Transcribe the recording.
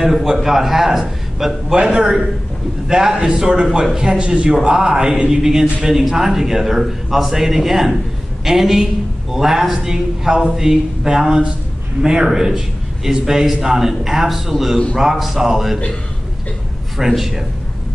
Of what God has. But whether that is sort of what catches your eye and you begin spending time together, I'll say it again. Any lasting, healthy, balanced marriage is based on an absolute, rock-solid friendship.